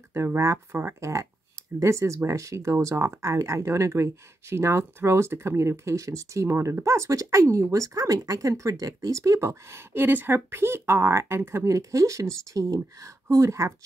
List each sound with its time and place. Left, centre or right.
0.1 s speech: right